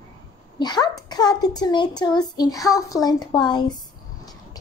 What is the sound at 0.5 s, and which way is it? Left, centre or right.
A child's voice, centre.